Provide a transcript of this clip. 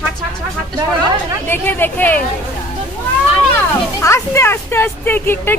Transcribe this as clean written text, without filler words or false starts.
দেখে দেখে আস্তে আস্তে আস্তে কেকটা।